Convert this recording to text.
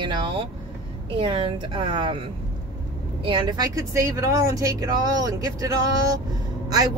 you know? And if I could save it all and take it all and gift it all, I